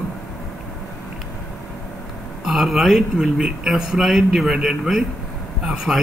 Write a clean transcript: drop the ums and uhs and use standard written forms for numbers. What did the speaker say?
R write will be F write divided by phi.